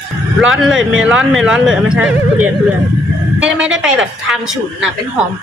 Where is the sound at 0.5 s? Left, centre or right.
Centre.